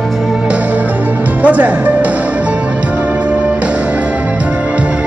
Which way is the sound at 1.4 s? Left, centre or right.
Right.